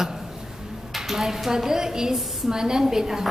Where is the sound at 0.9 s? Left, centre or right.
Centre.